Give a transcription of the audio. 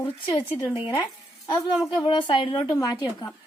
മുറിച്ച് വെച്ചിട്ടുണ്ട് ഇങ്ങനെ. അത് നമുക്ക് ഇവിടെ സൈഡിലോട്ട് മാറ്റി വെക്കാം.